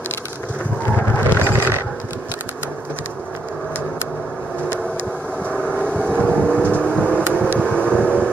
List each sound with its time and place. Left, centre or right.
1.3 s mechanisms: right
5.4 s vehicle: left